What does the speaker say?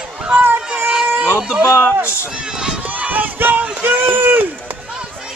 Load the box. Let's go, D!